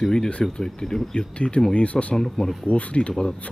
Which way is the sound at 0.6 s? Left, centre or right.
Centre.